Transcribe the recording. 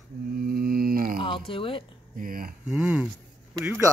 No. I'll do it. Yeah. What do you got?